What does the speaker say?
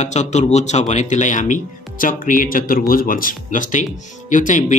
चतुर्भुज छ भने त्यसलाई हामी चक्रीय चतुर्भुज भन्छौँ। जस्तै यो चाहिँ।